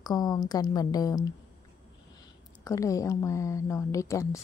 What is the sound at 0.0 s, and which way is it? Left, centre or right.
Speech, centre.